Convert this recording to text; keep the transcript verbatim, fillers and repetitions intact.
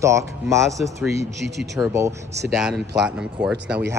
Stock Mazda three G T Turbo sedan in platinum quartz. Now we have